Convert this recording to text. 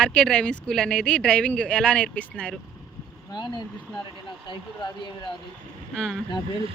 RK driving school అనేది driving ఎలా నేర్పిస్తున్నారు? బాగా నేర్పిస్తున్నారండి. నాకు సైకిల్ రాదు, ఏమి రాదు. నా పేరు.